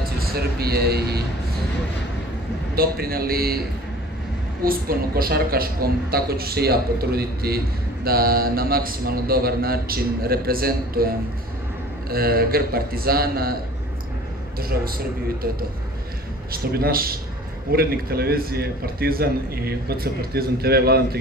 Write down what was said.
Srbije i doprineli usponu košarkaškom, tako ću se i ja potruditi da na maksimalno dobar način reprezentujem grb Partizana, državu Srbiju i to je to. Što bi naš urednik televizije Partizan i BC Partizan TV Vladan.